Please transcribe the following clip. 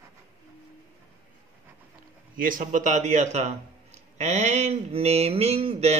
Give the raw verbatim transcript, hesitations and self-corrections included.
ये सब बता दिया था। And naming them.